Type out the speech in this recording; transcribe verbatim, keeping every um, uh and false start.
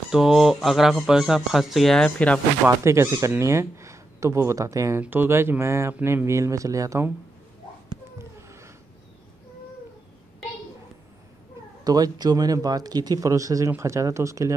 तो अगर आपका पैसा फंस गया है फिर आपको बातें कैसे करनी है तो वो बताते हैं। तो गाइज मैं अपने मेल में चले जाता हूँ। तो गाइज जो मैंने बात की थी प्रोसेसिंग में फंसा था, तो उसके लिए।